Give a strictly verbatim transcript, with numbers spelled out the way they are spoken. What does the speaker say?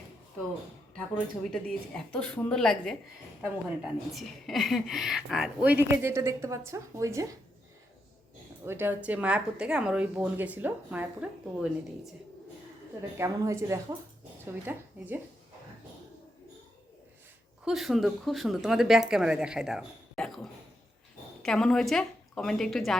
তো ঠাকুরের ছবিটা দিয়েছি, এত সুন্দর লাগছে, তাই আমি ওখানে টানিয়েছি। আর ওই দিকে যেটা দেখতে পাচ্ছ, ওই যে ওইটা হচ্ছে মায়াপুর থেকে আমার ওই বোন গেছিলো মায়াপুরে, তো ও এনে দিয়েছে। তো এটা কেমন হয়েছে দেখো ছবিটা, এই যে খুব সুন্দর, খুব সুন্দর। তোমাদের ব্যাক ক্যামেরায় দেখাই, দাঁড়াও দেখো কেমন হয়েছে, কমেন্টে একটু জান।